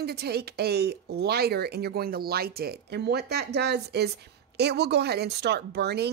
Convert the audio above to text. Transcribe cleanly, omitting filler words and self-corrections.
To take a lighter and you're going to light it. And what that does is it will go ahead and start burning.